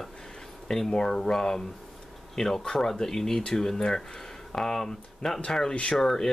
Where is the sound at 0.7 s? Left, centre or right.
Centre.